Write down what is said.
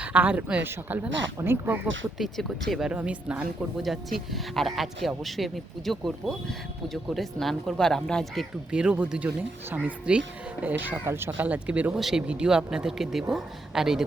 আর সকালবেলা অনেক বক বক করতে ইচ্ছে করছে, এবারও আমি স্নান করব যাচ্ছি। আর আজকে অবশ্যই আমি পুজো করব, পুজো করে স্নান করব। আর আমরা আজকে একটু বেরোবো দুজনে স্বামী স্ত্রী, সকাল সকাল আজকে বেরোবো, সেই ভিডিও আপনাদেরকে দেবো। আর এই।